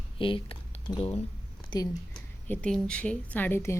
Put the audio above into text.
1, 2, 3, हे 300, 350.